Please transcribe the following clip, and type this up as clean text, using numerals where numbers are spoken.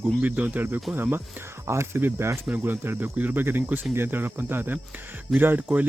ಗುಮ್ಮಿದ್ದು ಅಂತ ಹೇಳಬೇಕು ನಮ್ಮ RCB ಬ್ಯಾಟ್ಸ್ಮನ್ಗಳು ಅಂತ ಹೇಳಬೇಕು. ಇದ್ರ ಬಗ್ಗೆ ರಿಂಕು ಸಿಂಗ್ ಅಂತ ಹೇಳಪ್ಪ ಅಂತ ಅಂದರೆ, ವಿರಾಟ್ ಕೊಹ್ಲಿ.